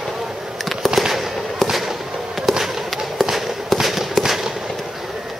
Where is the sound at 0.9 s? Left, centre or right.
Centre.